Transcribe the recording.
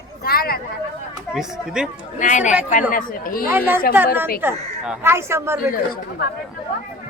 20 किती? नाही नाही, 50 रुपये. ही 100 रुपये. हा. काय 100 रुपये?